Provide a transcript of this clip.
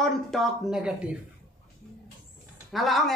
Don't talk negative. Nga la ong.